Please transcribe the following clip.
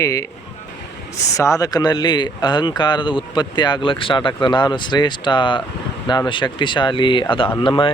ಸಾಧಕನಲ್ಲಿ ಅಹಂಕಾರದ ಉತ್ಪತ್ತಿ ಆಗ್ಲಿಕ್ಕೆ ಸ್ಟಾರ್ಟ್ ಆಗ್ತದೆ. ನಾನು ಶ್ರೇಷ್ಠ, ನಾನು ಶಕ್ತಿಶಾಲಿ, ಅದು ಅನ್ನಮಯ.